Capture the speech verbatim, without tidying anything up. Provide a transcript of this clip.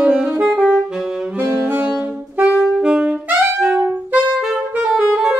(no speech)